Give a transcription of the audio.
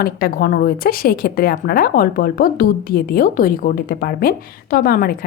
অনেকটা ঘন রয়েছে, সেই ক্ষেত্রে আপনারা অল্প অল্প দুধ দিয়ে দিয়েও তৈরি করে নিতে পারবেন। তবে আমার এখানে